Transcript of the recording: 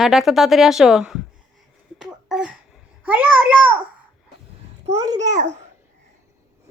হ্যাঁ ডাক্তার, তাড়াতাড়ি আসো। হলো হলো, ফোন দাও।